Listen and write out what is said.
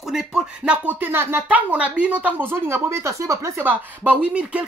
Na kote na ntango na bino, ntango bozolinga bobeta soki baplace ya ba 8000.